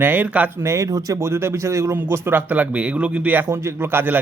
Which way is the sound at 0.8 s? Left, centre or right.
Right.